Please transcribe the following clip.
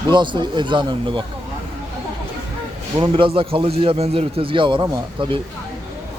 Burası da eczane önünde bak. Bunun biraz da kalıcıya benzer bir tezgahı var ama tabi.